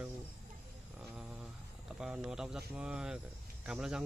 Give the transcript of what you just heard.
আৰু তাৰপৰা 9টা বজাত মই কামলৈ যাওঁ।